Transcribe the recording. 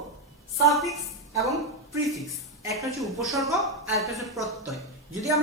Suffix এবং prefix, একটা হচ্ছে উপসর্গ আর একটা হচ্ছে প্রত্যয়। যদি আমরা